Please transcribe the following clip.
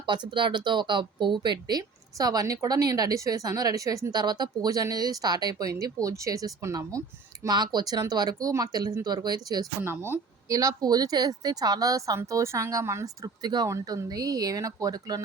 పసుపు తాడుతో ఒక పువ్వు పెట్టి, సో అవన్నీ కూడా నేను రెడీ చేశాను. రెడీ చేసిన తర్వాత పూజ అనేది స్టార్ట్ అయిపోయింది. పూజ చేసేసుకున్నాము. మాకు వచ్చినంత వరకు, మాకు తెలిసినంత వరకు అయితే చేసుకున్నాము. ఇలా పూజ చేస్తే చాలా సంతోషంగా, మనస్తృప్తిగా ఉంటుంది. ఏవైనా కోరికలు.